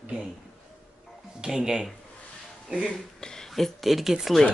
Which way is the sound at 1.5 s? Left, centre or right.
Centre.